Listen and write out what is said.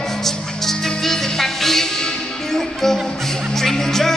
So I just feel if I do you miracle. Dream.